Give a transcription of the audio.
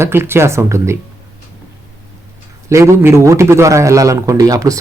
Click చేయాల్సి ఉంటుంది. లేదు మీరు ఓటీపీ ద్వారా వెళ్ళాలనుకోండి, అప్పుడు.